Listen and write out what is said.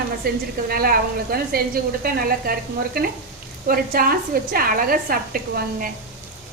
நம்ம செஞ்சுருக்கிறதுனால அவங்களுக்கு வந்து செஞ்சு கொடுத்தா நல்லா கருக்கு முறுக்குன்னு ஒரு சாஸ் வச்சு அழகாக சாப்பிட்டுக்குவாங்க.